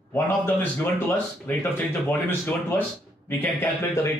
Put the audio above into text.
One of them is given to us, rate of change of volume is given to us. We can calculate the rate